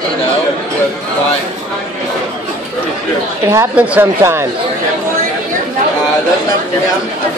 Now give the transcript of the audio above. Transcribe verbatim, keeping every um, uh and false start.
No, with like It happens sometimes. Uh, doesn't happen to me. I'm,